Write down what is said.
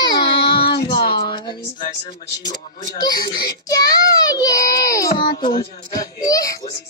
हाँ slicer machine on हो जाती है। क्या है ये? हाँ तो।